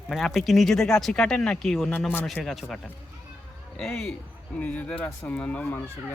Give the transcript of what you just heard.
মানে আপনি কি নিজেদের গাছই কাটেন নাকি অন্যান্য মানুষের গাছও কাটেন? এই নিজেদের আছে, অন্যান্য মানুষের।